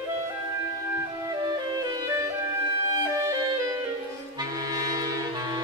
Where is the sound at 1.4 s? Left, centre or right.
Centre.